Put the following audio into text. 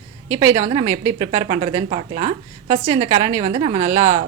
இப்போ இதை வந்து நம்ம எப்படி ப்ரிப்பேர் பண்ணுறதுன்னு பார்க்கலாம். ஃபஸ்ட்டு இந்த கரண்டி வந்து நம்ம நல்லா